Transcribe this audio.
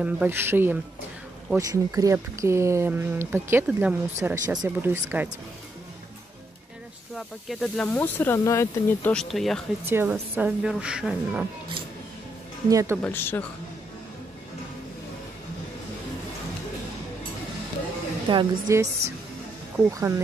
Большие, очень крепкие пакеты для мусора. Сейчас я буду искать. Я нашла пакеты для мусора, но это не то, что я хотела совершенно. Нету больших. Так, здесь кухонный.